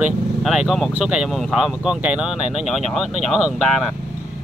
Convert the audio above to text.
Đi. Ở đây có một số cây vòng thọ mà có con cây nó này nó nhỏ nhỏ, nó nhỏ hơn người ta nè.